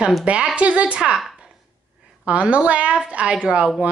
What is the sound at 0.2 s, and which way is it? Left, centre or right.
Speech, right.